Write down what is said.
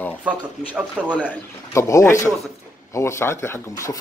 فقط، مش أكتر ولا أقل. طب هو هي دي وظيفته. هو ساعات يا حاج مصطفى.